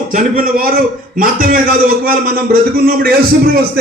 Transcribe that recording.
చనిపోయిన వారు మాత్రమే కాదు, ఒకవేళ మనం బ్రతుకున్నప్పుడు యేసు ప్రభు వస్తే.